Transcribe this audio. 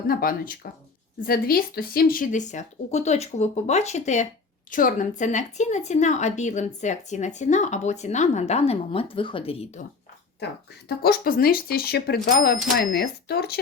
Одна баночка. За 207,60. У куточку ви побачите, чорним це не акційна ціна, а білим це акційна ціна або ціна на даний момент виходу відео. Так, також по знижці ще придбала майонез Торчин.